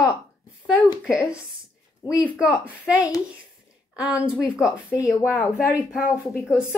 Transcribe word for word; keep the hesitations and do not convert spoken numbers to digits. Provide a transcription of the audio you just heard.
Focus, we've got faith, and we've got fear. Wow, very powerful, because